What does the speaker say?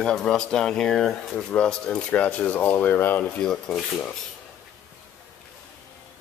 Have rust down here. There's rust and scratches all the way around if you look close enough.